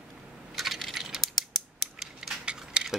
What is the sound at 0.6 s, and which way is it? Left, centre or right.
Typing, centre.